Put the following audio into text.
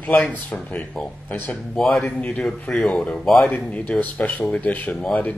Complaints from people. They said, why didn't you do a pre-order? Why didn't you do a special edition? Why didn't